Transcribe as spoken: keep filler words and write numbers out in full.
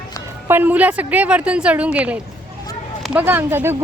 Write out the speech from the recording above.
पण मुलं सगळे वरतून चढून गेलेत. बघा आमचा.